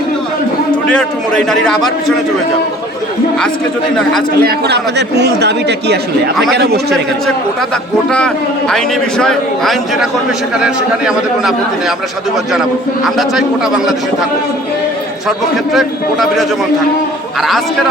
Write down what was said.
Today আর tomorrow এই নারীরা আবার পিছনে চলে যাবে। আজকে যদি না, আজকে তাহলে এখন আপনাদের মূল দাবিটা কি আসলে? আপনি কেন বসছেন এখানে? হচ্ছে কোটা আইনি বিষয়, আইন যেটা করবে সেখানে আমাদের কোনো আপত্তি নেই, আমরা সাধুবাদ জানাবো। আমরা চাই কোটা বাংলাদেশে থাকুক, সর্বক্ষেত্রে কোটা বিরাজমান থাকুক। আর আজকের